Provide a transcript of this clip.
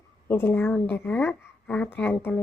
ఇదిలా ఉండగా ఆ ప్రాంతంలో.